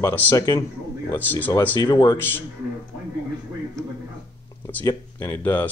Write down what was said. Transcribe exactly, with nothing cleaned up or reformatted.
About a second. Let's see. So let's see if it works. Let's see. Yep, and it does.